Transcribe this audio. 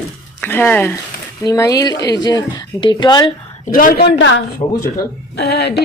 হ্যাঁ, নিমাইল, এই যে ডেটল, জল কোনটা? সবুজ এটা। হ্যাঁ।